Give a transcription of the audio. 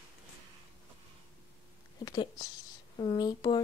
Like this. Meeple.